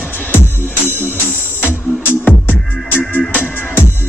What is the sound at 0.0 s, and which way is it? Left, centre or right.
Music, left.